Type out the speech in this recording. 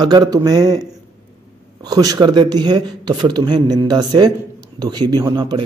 अगर तुम्हें खुश कर देती है तो फिर तुम्हें निंदा से दुखी भी होना पड़ेगा।